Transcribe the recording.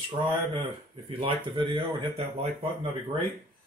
Subscribe if you like the video and hit that like button, that'd be great.